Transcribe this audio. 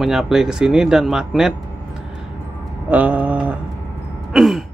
Menyuplai ke sini dan magnet.